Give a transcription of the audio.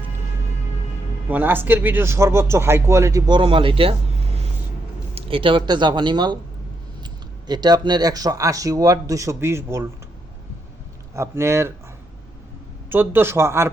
মানে আজকের ভিডিওর সর্বোচ্চ হাই কোয়ালিটি বড় মাল এটা। এটাও একটা জাপানি মাল। এটা আপনার 180 ওয়াট, 220 ভোল্ট, আপনার 1400।